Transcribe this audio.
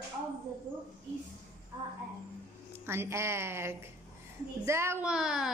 Of the book is an egg. An egg. This. That one.